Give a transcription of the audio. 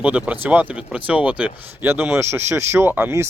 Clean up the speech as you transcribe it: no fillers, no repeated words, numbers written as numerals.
Буде працювати, відпрацьовувати. Я думаю, що що-що, а міст.